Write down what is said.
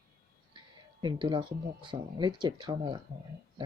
1 ตุลาคม 62 เลข 7 เข้ามาหลักหน่วย